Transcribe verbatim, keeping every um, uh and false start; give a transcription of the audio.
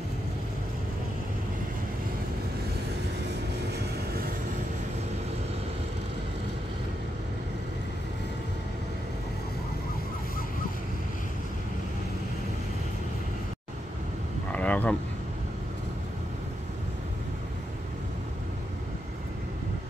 มาแล้วครับ